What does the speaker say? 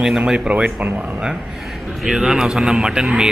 இந்த மாதிரி ப்ரொவைட் பண்ணுவாங்க. இதுதான் நான் சொன்ன மட்டன் மீல்.